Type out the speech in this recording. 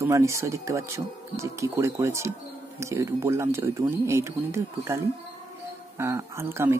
তোমরা নিশ্চয়ই দেখতে পাচ্ছ যে কি করে করেছি, যে বললাম যে ওইটুকুনি, এইটুকুনিতে টোটালি হালকা।